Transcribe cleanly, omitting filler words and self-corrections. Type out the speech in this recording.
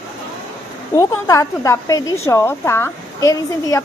O contato da PDJ, tá? Eles enviam.